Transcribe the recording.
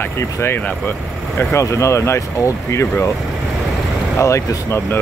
I keep saying that, but here comes another nice old Peterbilt. I like the snub nose.